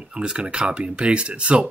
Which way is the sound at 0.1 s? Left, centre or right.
Centre.